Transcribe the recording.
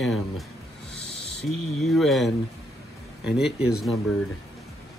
M C U N, and it is numbered.